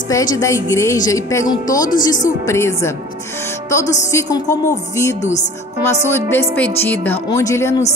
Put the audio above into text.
Despede da igreja e pegam todos de surpresa. Todos ficam comovidos com a sua despedida, onde ele anuncia.